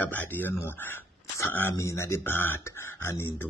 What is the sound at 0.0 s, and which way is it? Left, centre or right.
Speech, left.